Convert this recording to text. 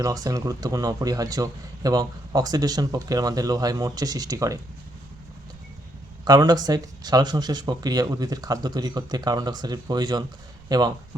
Oxygen গুরুত্বপূর্ণ, অপরিহার্য এবং অক্সিডেশন প্রক্রিয়ার মধ্যে লোহায় মরচে সৃষ্টি করে। কার্বন ডাইঅক্সাইড সালোকসংশ্লেষ প্রক্রিয়া উদ্ভিদের খাদ্য তৈরি করতে কার্বন ডাইঅক্সাইডের প্রয়োজন এবং।